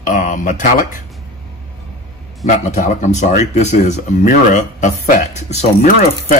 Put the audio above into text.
Metallic. Not metallic, I'm sorry. This is Mirror Effect. So Mirror Effect.